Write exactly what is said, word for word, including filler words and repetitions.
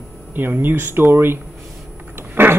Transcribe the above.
You know, new story.